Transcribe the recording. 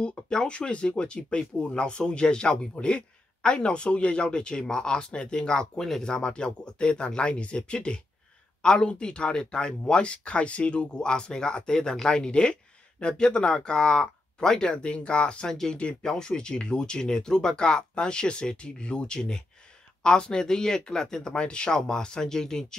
အပြောင်းရွှေ့ဈေးကွက်ကြီးပိတ်ဖို့နောက်ဆုံးရက်ရောက်ပြီပေါ့လေ။အဲ့နောက်ဆုံးရက်ရောက်တဲ့ချိန်မှာ Arsenal အသင်းကကွင်းလယ်ကစားသမားတယောက်ကိုအသည်းအသန်လိုက်နေဆဲဖြစ်တယ်။အားလုံးသိထားတဲ့အတိုင်း Moises Caicedo ကို Arsenal ကအသည်းအသန်လိုက်နေတယ်။ပြဿနာက Brighton အသင်းကစံချိန်တင်ပြောင်းရွှေ့ကြေးလိုချင်တယ်။သူတို့ဘက်ကသန်း80ထိလိုချင်တယ်။ Arsenal အသင်းရဲ့ကလပ်အသင်းသမိုင်းတစ်လျှောက်မှာစံချိန်တင်